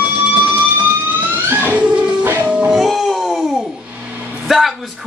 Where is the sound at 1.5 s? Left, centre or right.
Right.